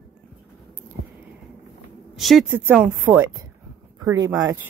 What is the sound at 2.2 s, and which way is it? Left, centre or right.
Speech, centre.